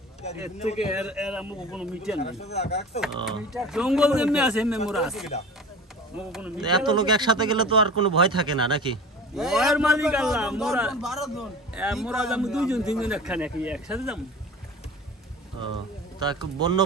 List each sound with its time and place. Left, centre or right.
0.7 s a man's voice: centre
2.1 s speech: centre
3.3 s a man's voice: centre
9.3 s a man's voice: centre
16.2 s speech: centre